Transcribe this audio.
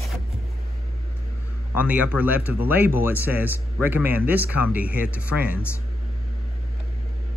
On the upper left of the label, it says, "Recommend this comedy hit to friends."